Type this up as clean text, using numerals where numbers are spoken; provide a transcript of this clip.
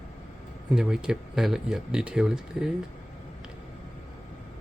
เดี๋ยวไว้เก็บรายละเอียด detail เล็กๆ